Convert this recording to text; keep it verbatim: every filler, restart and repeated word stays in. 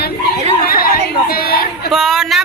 Pranav.